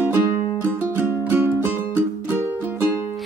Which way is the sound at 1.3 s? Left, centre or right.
Right.